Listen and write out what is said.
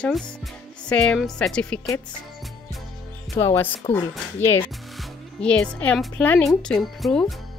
Same certificates to our school. Yes, I am planning to improve.